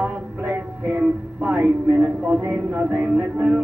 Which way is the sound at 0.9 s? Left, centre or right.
Centre.